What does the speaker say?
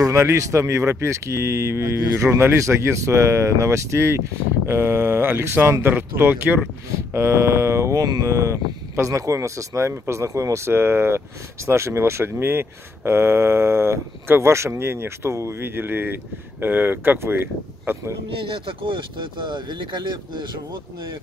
Журналистом, европейский журналист агентства новостей Александр Токер. Он познакомился с нами, познакомился с нашими лошадьми. Как ваше мнение, что вы увидели, как вы? Ну, мнение такое, что это великолепные животные.